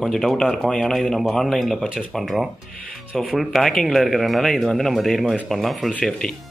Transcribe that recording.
கொஞ்சம் டவுட்டாக இருக்கும், ஏன்னா இது நம்ம ஆன்லைனில் பர்ச்சேஸ் பண்ணுறோம். ஸோ ஃபுல் பேக்கிங்கில் இருக்கிறதுனால இது வந்து நம்ம தைரியமாக யூஸ் பண்ணலாம், ஃபுல் சேஃப்டி.